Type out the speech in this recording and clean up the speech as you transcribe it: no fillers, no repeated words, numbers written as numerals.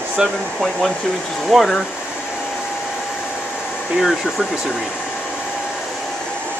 7.12 inches of water. Here's your frequency reading.